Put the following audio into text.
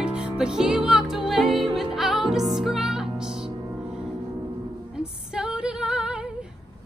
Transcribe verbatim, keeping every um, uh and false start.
But he walked away without a scratch. And so did I.